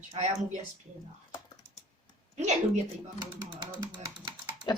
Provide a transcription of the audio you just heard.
A ja mówię spierdalaj. Nie lubię tej baby od WF-u. Ja.